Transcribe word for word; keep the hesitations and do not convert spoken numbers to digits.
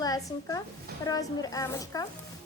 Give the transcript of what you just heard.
Лесенька, розмір емочка.